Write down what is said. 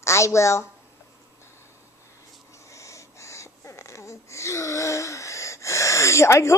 I will. I